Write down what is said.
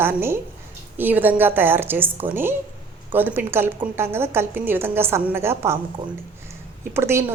దాన్ని ఈ విధంగా తయారు చేసుకొని గోధుమ పిండి కలుపుకుంటాం కదా, కలిపింది ఈ విధంగా సన్నగా పాముకోండి. ఇప్పుడు దీన్ని